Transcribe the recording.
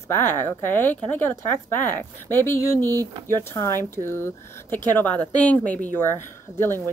Back, okay? Can I get a text back? Maybe you need your time to take care of other things. Maybe you're dealing with